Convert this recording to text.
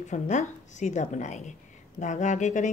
फंदा सीधा बनाएंगे, धागा आगे करेंगे।